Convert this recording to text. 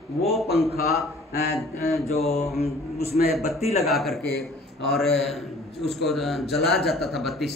वो पंखा जो उसमें बत्ती लगा करके और उसको जला जाता था बत्ती।